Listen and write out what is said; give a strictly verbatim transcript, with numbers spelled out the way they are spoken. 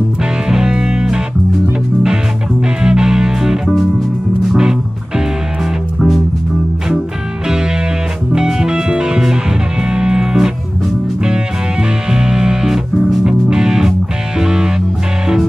(no speech)